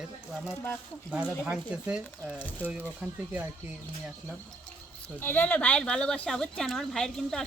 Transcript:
আমার ভাইরা ভাঙতেছে, তো ওখান থেকে আর কি নিয়ে আসলাম। তো এটা হলো ভাইয়ের ভালোবাসা, বুঝছেন? আমার ভাইয়ের কিন্তু।